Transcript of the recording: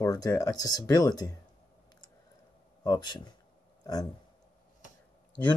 For the accessibility option, and you